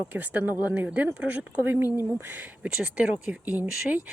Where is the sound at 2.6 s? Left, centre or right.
Right.